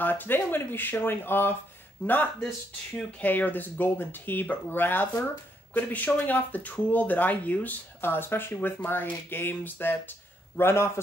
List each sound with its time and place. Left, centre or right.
0.0 s speech: left
3.2 s a man's voice: left